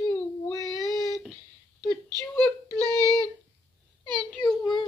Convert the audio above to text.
Win, but you were playing and you were.